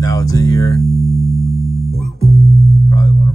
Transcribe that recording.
Now it's in here. Probably want to